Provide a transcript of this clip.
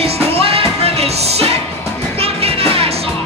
He's laughing his sick fucking ass off.